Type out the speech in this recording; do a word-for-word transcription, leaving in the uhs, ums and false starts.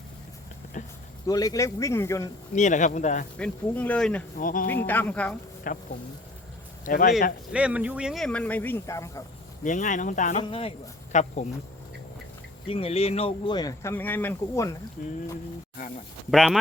ตัวเล็กๆวิ่งจน นี่แหละครับคุณตา เป็นฝูงเลยนะ อ๋อ วิ่งตามเขา ครับผม แต่ว่า เล่เล่มันอยู่อย่างงี้มันไม่วิ่งตามเขา เลี้ยงง่ายนะคุณตาเนาะ ง่ายกว่า ครับผม ยิ่งไอ้เล่นอกด้วยนะทำยังไงมันก็อ้วนนะ อืม หานมัน บรา